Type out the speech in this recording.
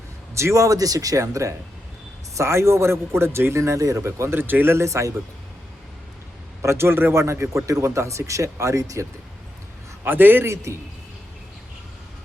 ಜೀವಾವಧಿ ಶಿಕ್ಷೆ ಅಂದರೆ ಸಾಯುವವರೆಗೂ ಕೂಡ ಜೈಲಿನಲ್ಲೇ ಇರಬೇಕು, ಅಂದರೆ ಜೈಲಲ್ಲೇ ಸಾಯಬೇಕು. ಪ್ರಜ್ವಲ್ ರೇವಣ್ಣಗೆ ಕೊಟ್ಟಿರುವಂತಹ ಶಿಕ್ಷೆ ಆ ರೀತಿಯದ್ದೇ. ಅದೇ ರೀತಿ.